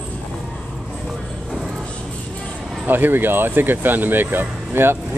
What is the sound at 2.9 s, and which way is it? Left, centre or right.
Speech, right.